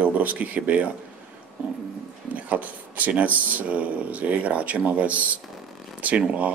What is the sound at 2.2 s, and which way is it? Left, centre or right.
Speech, right.